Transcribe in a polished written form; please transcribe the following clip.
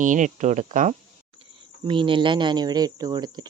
മീൻ ഇട്ട് കൊടുക്കാം. മീനെല്ലാം ഞാനിവിടെ ഇട്ട് കൊടുത്തിട്ടുണ്ട്.